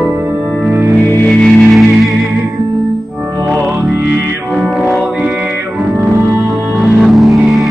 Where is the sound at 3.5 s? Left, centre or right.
Right.